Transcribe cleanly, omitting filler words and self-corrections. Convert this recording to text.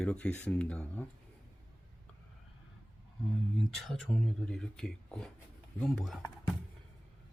이렇게 있습니다. 여긴 차 종류들이 이렇게 있고, 이건 뭐야?